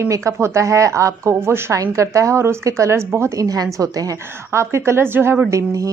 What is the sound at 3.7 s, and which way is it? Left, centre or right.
Speech, right.